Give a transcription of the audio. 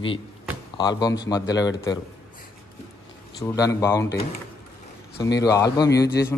ఇవి ఆల్బమ్స్ మధ్యలో పెడతారు, చూడడానికి బాగుంటాయి. సో మీరు ఆల్బమ్ యూజ్ చేసి.